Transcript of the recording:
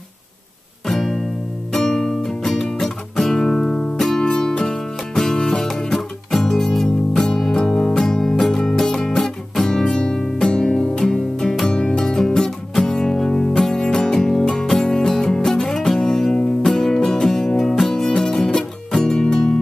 (no speech)